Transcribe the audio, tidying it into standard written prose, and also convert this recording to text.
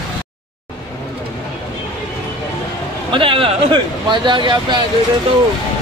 मजा आएगा। मजा आ गया पे तो।